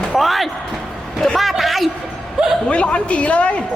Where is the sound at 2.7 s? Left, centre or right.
Left.